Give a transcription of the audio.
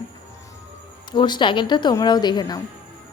ওর স্ট্রাগলটা তোমরাও দেখে নাও।